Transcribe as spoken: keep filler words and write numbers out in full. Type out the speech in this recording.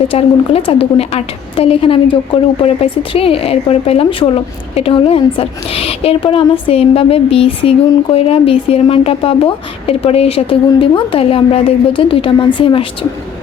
চার গুণ করলে চার দুগুণে আট। তাহলে এখানে আমি যোগ করে উপরে পাইছি থ্রি, এরপরে পাইলাম ষোলো, এটা হলো অ্যান্সার। এরপরে আমরা সেমভাবে বিসি গুণ কইরা বিসি এর মানটা পাবো, এরপরে এর সাথে গুণ দিব, তাহলে আমরা দেখবো যে দুইটা মান সেম আসছে।